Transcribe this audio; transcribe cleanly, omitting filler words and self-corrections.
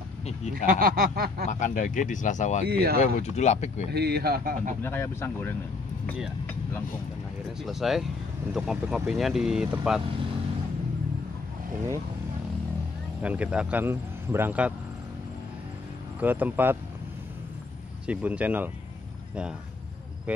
Iya. Makan dage di Selasa Wage. Iya. Gue mau judul apik gue. Iya. Bentuknya kayak pisang goreng ya. Iya. Lengkung. Dan akhirnya selesai untuk ngopi-ngopinya di tempat ini. Dan kita akan berangkat ke tempat Cibun Channel. Ya. Oke.